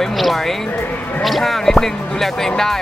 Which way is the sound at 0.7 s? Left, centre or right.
Left.